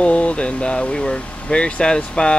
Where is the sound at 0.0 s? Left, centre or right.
Left.